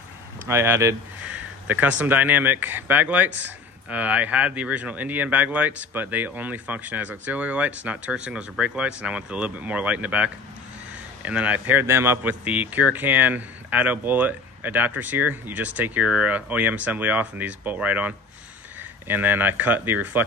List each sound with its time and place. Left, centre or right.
0.5 s speech: centre
3.3 s a man's voice: right
3.9 s speech: centre